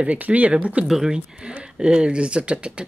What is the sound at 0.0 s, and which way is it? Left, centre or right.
Speech, right.